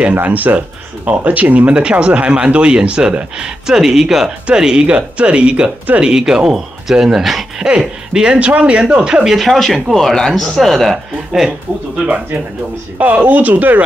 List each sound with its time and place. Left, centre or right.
0.0 s speech: right; by 7.6 s centre
8.1 s speech: centre
9.2 s speech: centre
13.0 s speech: right